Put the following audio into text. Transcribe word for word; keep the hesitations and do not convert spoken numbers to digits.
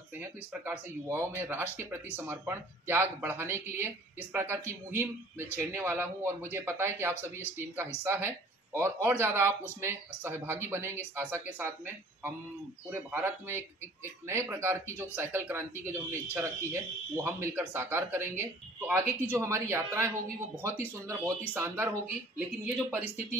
सकते हैं। तो इस प्रकार से युवाओं में राष्ट्र के प्रति समर्पण, त्याग बढ़ाने के लिए इस प्रकार की मुहिम मैं छेड़ने वाला हूं और मुझे पता है कि आप सभी इस टीम का हिस्सा है और और ज़्यादा आप उसमें सहभागी बनेंगे। इस आशा के साथ में हम पूरे भारत में एक, एक, एक नए प्रकार की जो साइकिल क्रांति की जो हमने इच्छा रखी है वो हम मिलकर साकार करेंगे। तो आगे की जो हमारी यात्राएं होगी वो बहुत ही सुंदर, बहुत ही शानदार होगी। लेकिन ये जो परिस्थिति।